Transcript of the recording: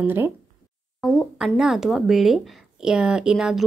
ಅಂದರೆ ನಾವು ಅನ್ನ ಅಥವಾ ಬೇಳೆ ಏನಾದರೂ.